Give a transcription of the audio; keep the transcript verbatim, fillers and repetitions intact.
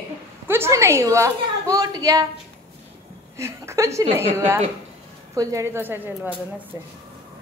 कुछ नहीं हुआ, फूट गया, कुछ नहीं हुआ। फुलझड़ी तो शायद जलवा दो ना इससे।